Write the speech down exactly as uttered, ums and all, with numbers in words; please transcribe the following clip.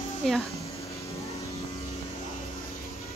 Yeah.